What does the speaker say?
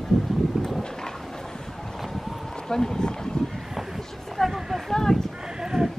Тут еще всегда был базарчик, продавали.